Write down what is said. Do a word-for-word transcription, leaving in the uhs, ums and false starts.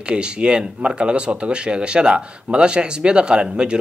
Ka heshiiyeen. Marka laga soo tago sheegashada madasha xisbiyada qaran, ma jiro.